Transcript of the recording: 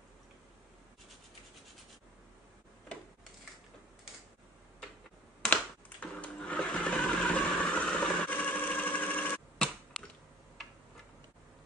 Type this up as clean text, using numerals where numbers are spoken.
(no speech)